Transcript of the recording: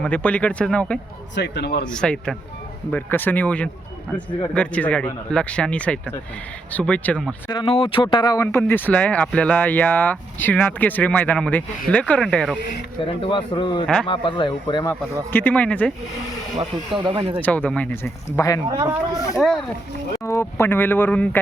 मध्ये पलीकडचं नाव काय? सैतन. सैतान. बरं, कसं नियोजन? घरचीच गाडी, लक्ष आणि सैतान. शुभेच्छा तुम्हाला. मित्रांनो, छोटा रावण पण दिसलाय आपल्याला या श्रीनाथ केसरी मैदानामध्ये. लय करंट आहे राव. करंट वासरू. हा? मापाचा आहे, उपऱ्या मापाचा वासरू. किती महिन्याचे? वासरू 14 महिन्याचा आहे. 14 महिन्याचे. भयान. पनवेलवरून.